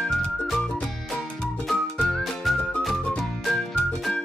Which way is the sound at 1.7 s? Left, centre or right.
Centre.